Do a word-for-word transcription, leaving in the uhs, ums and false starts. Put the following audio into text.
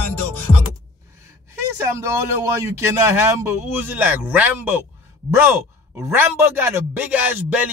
Handle. I go He said, I'm the only one you cannot handle. Who's it like Rambo? Bro, Rambo got a big ass belly.